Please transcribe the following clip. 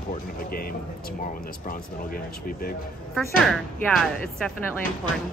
Important of a game tomorrow in this bronze medal game, which will be big. For sure. Yeah, it's definitely important.